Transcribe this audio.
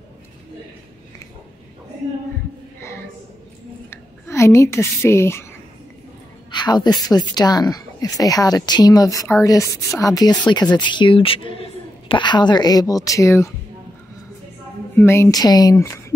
I need to see how this was done. If they had a team of artists, obviously, because it's huge, but how they're able to maintain.